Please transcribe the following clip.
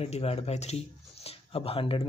Divide by 3। अब 100।